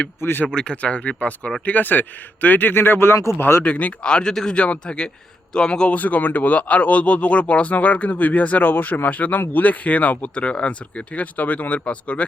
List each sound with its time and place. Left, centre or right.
0.2 s speech: left
0.4 s speech: centre
1.6 s a man's voice: left
3.6 s speech: left
4.1 s a man's voice: centre
6.0 s speech: left